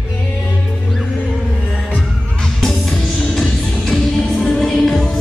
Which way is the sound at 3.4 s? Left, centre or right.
Centre.